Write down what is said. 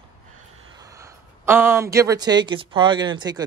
Give or take, it's probably gonna take a